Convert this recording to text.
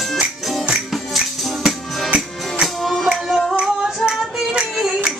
Nu bello giardino.